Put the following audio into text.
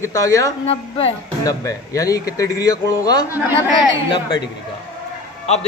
कितना आ गया? 90। 90, यानी कितने डिग्री का कोण होगा? 90 डिग्री का। अब।